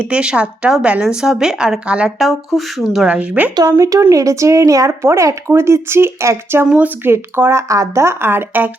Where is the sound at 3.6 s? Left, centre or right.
Right.